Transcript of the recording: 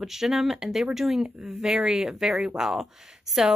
Denim, and they were doing very, very well. So